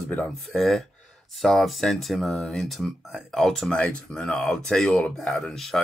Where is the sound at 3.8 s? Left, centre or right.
Left.